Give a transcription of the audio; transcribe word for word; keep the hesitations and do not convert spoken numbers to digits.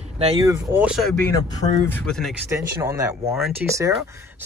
Now, you've also been approved with an extension on that warranty, Sarah.